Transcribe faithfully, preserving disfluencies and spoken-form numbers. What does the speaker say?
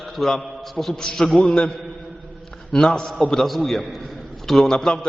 Która w sposób szczególny nas obrazuje, którą naprawdę